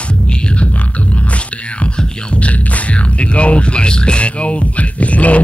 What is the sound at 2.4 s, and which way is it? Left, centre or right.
Music, left.